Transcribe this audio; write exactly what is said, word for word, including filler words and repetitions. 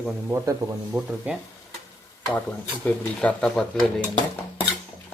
கொஞ்சம் போட்டேன், இப்போ கொஞ்சம் போட்டிருக்கேன். பார்க்கலாம் இப்போ எப்படி கரெக்டாக பத்துது இல்லையான்னு.